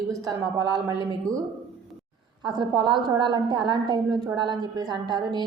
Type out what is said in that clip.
చూపిస్తాను మా పొలాలు మళ్ళీ మీకు. అసలు పొలాలు చూడాలంటే అలాంటి టైంలో చూడాలని చెప్పేసి అంటారు. నేను.